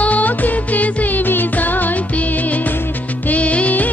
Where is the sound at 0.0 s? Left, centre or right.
Left.